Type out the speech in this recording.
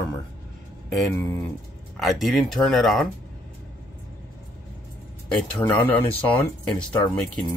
And I didn't turn it on. It turned on its own and it started making